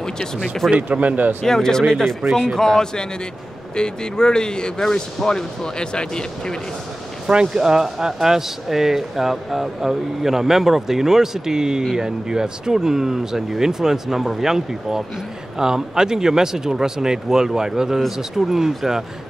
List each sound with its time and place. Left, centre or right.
0.7 s speech: right
1.4 s speech: centre
7.5 s speech: right